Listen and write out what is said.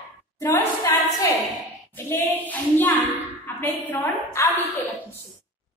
3 star છે એટલે અહીંયા આપણે 3 આ રીતે લખીશું.